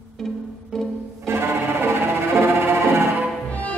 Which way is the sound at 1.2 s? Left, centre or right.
Right.